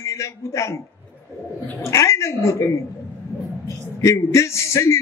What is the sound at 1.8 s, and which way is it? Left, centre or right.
A man's voice, left.